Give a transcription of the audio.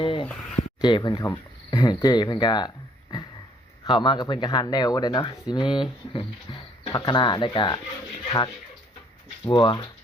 เจ้เพิ่นกะเข้ามากับเพิ่นกะหั่นแล้วเด้เนาะ สิมีผักคะน้า แล้วกะผักบัว